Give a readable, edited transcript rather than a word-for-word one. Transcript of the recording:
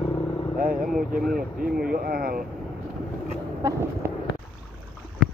Yuav mus ces mus, txiv mus yuav a.